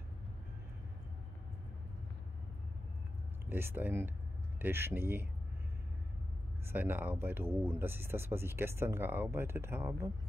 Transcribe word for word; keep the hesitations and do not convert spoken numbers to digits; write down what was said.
Lässt ein der Schnee seine Arbeit ruhen. Das ist das, was ich gestern gearbeitet habe.